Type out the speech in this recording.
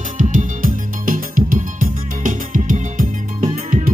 (no speech)